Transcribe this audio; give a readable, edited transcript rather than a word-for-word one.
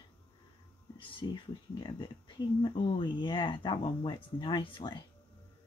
Let's see if we can get a bit of pigment. Oh yeah, that one wets nicely.